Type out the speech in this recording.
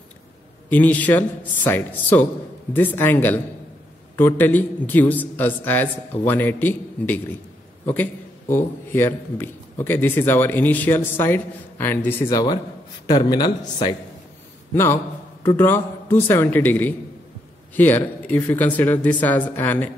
initial side. So this angle totally gives us as 180 degree. Okay, O here B. Okay, this is our initial side and this is our terminal side. Now to draw 270 degree, here if you consider this as an